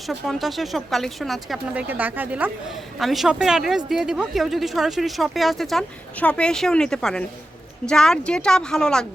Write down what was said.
450-এর সব কালেকশন আজকে আপনাদেরকে দেখায় দিলাম। আমি শপের অ্যাড্রেস দিয়ে দিব, কেউ যদি সরাসরি শপে আসতে চান শপে এসেও নিতে পারেন, যার যেটা ভালো লাগবে।